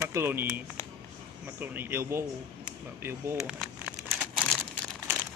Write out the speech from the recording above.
มักกะโรนี มักกะโรนี elbow แบบ elbow.